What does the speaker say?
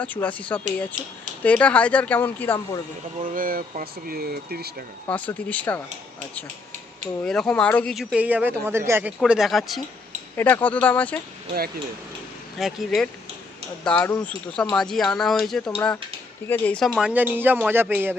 8400 পেয়ে যাচ্ছ। তো এটা হাইজার কেমন কি দাম পড়বে? এটা পড়বে 530 টাকা। 530 টাকা। আচ্ছা, তো এরকম আরও কিছু পেয়ে যাবে, তোমাদেরকে এক এক করে দেখাচ্ছি। এটা কত দাম আছে? ও একই রেট। একই রেট। দারুণ সুতো, সব মাঝি আনা হয়েছে তোমরা, ঠিক আছে? এইসব মাঞ্জা নিয়ে যাও, মজা পেয়ে যাবে।